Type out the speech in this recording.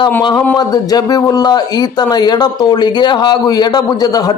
ಮಹಮ್ಮದ್ ಜಬೀವುಲ್ಲಾ ಈತನ ಎಡತೋಳಿಗೆ ಹಾಗೂ ಎಡಭುಜದ.